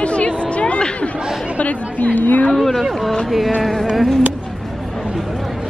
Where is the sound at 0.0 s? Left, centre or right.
Left.